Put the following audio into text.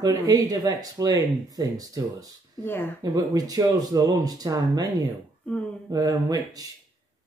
But he'd have explained things to us. Yeah. But we chose the lunchtime menu, which